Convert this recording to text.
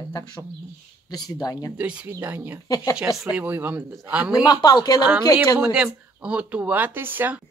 Так що до свидання. До свидання. Щасливої вам. Нема палки, я на руки А ми тягнуть. Будемо готуватися.